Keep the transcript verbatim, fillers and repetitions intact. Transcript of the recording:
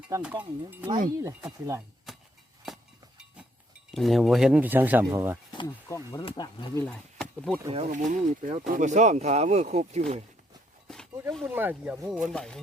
ตั้งกล้องนี่ไล่เลยครับสิไล อันนี้บ่เห็นพี่ช่างซ้ำเพราะว่า กล้องมันตั้งเลยพี่ไลกระปุด แปลวกับบ่มีแปลว กูก็ซ่อมถามือครบอยู่ กูยังบุญมาเหยียบหูมันไหว